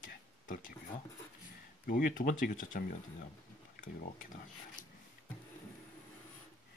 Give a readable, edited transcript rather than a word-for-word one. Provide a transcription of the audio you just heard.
8개고요. 여기 두 번째 교차점이 어디냐 보니까 이렇게 들어갑니다.